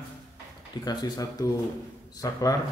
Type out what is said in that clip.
Dikasih satu saklar.